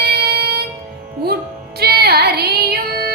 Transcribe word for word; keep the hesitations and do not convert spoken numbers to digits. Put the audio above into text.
உற்று அறியும்.